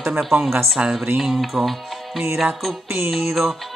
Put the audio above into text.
Te me pongas al brinco, mira Cupido.